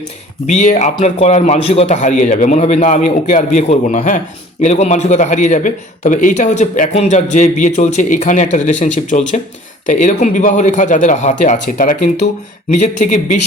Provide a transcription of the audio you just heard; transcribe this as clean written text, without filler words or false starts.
বিয়ে আপনার করার মানসিকতা হারিয়ে যাবে, মনে হবে না আমি ওকে আর বিয়ে করবো না, হ্যাঁ, এরকম মানসিকতা হারিয়ে যাবে। তবে এইটা হচ্ছে এখন যার যে বিয়ে চলছে, এখানে একটা রিলেশনশিপ চলছে। তাই এরকম বিবাহ রেখা যাদের হাতে আছে তারা কিন্তু নিজের থেকে বেশি।